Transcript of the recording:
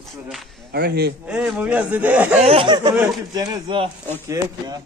Aro hi. Moi bi ase de. YouTube channel so. Okay.